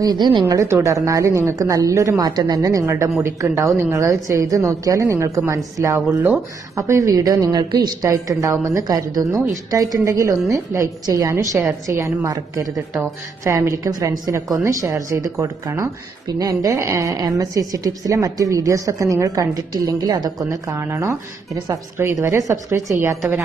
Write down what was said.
ഇത് നിങ്ങൾ തുടർന്നാൽ നിങ്ങൾക്ക് നല്ലൊരു മാറ്റം തന്നെ നിങ്ങളുടെ മുടിക്കുണ്ടാവും. നിങ്ങളത് ചെയ്ത് നോക്കിയാൽ നിങ്ങൾക്ക് മനസ്സിലാവുള്ളൂ. അപ്പോൾ ഈ വീഡിയോ നിങ്ങൾക്ക് ഇഷ്ടമായിട്ടുണ്ടാവുമെന്ന് കരുതുന്നു. ഇഷ്ടമായിട്ടുണ്ടെങ്കിൽ ഒന്ന് ലൈക്ക് ചെയ്യാനും ഷെയർ ചെയ്യാനും മറക്കരുത് കേട്ടോ. ഫാമിലിക്കും ഫ്രണ്ട്സിനൊക്കെ ഒന്ന് ഷെയർ ചെയ്ത് കൊടുക്കണം. പിന്നെ എന്റെ MSCC ടിപ്സിലെ മറ്റ് വീഡിയോസൊക്കെ നിങ്ങൾ കണ്ടിട്ടില്ലെങ്കിൽ അതൊക്കെ ഒന്ന് കാണണം. പിന്നെ ഇതുവരെ സബ്സ്ക്രൈബ് ചെയ്യാത്തവരാ.